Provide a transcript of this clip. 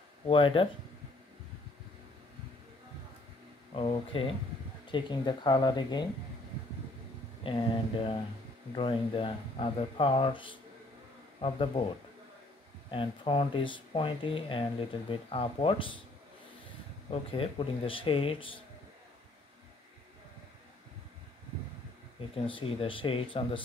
wider. Okay, taking the color again and drawing the other parts of the boat, and front is pointy and little bit upwards. Okay, putting the shades. You can see the shades on the